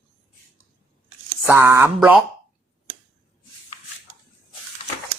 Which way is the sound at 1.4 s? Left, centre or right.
Centre.